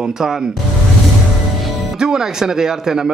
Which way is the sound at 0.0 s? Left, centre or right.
Centre.